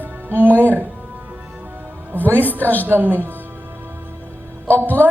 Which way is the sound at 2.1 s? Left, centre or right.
Right.